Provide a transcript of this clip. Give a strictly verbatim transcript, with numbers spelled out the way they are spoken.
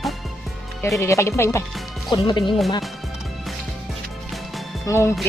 เดี๋ยวเดี๋ยวเดี๋ยวไปเดี๋ยวไปไปคนมันเป็นอย่างนี้งงมาก งง